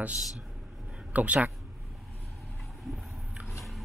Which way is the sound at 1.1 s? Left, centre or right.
Right.